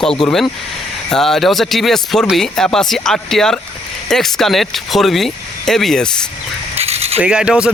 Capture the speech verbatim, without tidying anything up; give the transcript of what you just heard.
Call করবেন। আহ, এটা হচ্ছে TVS four V Apache R T R X Connect four V A B S. এই গাড়িটা হচ্ছে।